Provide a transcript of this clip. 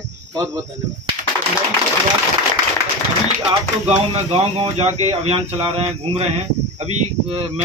बहुत बहुत धन्यवाद। अभी आप तो गांव में गांव-गांव जाके अभियान चला रहे हैं, घूम रहे हैं। अभी मैं।